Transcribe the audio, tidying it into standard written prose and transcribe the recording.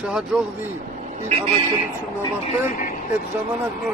Չհաջողվի իր առաքելությունն ավարտել, այդ ժամանակ նոր։